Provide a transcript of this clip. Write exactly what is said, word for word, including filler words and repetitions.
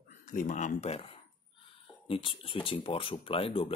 lima ampere. Ini switching power supply dua belas.